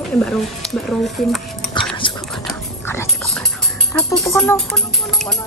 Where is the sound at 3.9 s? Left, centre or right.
Centre.